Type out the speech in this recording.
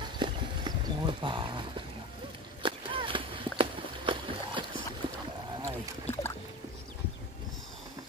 ওর বাপ।